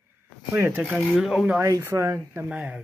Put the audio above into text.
Oh ja, dan kan jullie ook nog even naar mij uit.